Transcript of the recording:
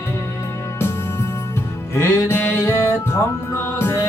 은혜의 통로.